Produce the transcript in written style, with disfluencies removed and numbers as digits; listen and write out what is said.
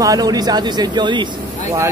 Mahalo uli sa ating St. Johnny's.